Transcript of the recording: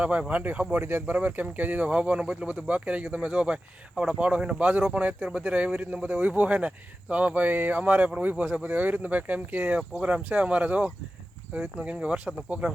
ભાઈ ભાંડી હબોડી જાય, બરાબર. કેમ કે હજી તો વાવવાનું એટલું બધું બાકી રહી ગયું. તમે જો ભાઈ, આપણા પાડોશીનો બાજરો પણ અત્યારે બધે એવી રીતનું બધો ઊભો છે ને, તો આમાં ભાઈ અમારે પણ ઊભો છે બધો એવી રીતનું ભાઈ, કેમ કે પ્રોગ્રામ છે અમારે જો એવી રીતનું, કેમ કે વરસાદનો પ્રોગ્રામ.